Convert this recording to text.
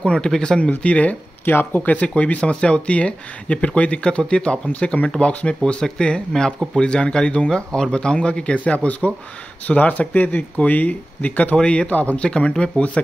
Notification मिलती रहे कि आपको कैसे कोई भी समस्या होती है या फिर कोई दिक्कत होती है तो आप हमसे कमेंट बॉक्स में पूछ सकते हैं। मैं आपको पूरी जानकारी दूंगा और बताऊंगा कि कैसे आप उसको सुधार सकते हैं। यदि कोई दिक्कत हो रही है तो आप हमसे कमेंट में पूछ सकते।